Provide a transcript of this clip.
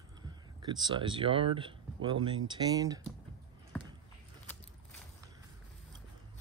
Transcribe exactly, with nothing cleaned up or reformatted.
Good size yard, well maintained.